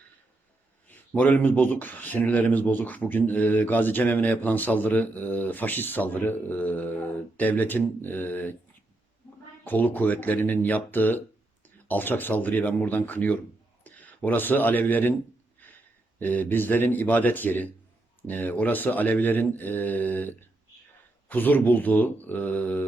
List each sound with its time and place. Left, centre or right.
0.9 s speech: left
9.6 s speech: left
15.6 s a sound: left
16.1 s speech: left